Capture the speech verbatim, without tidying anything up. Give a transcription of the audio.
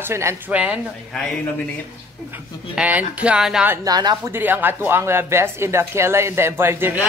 And trend. I highly nominate. And kana nana po diri ang ato ang uh, best in the Kela in the embroidery.